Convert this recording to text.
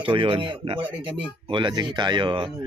Ito yun. Wala din kami. Wala din tayo.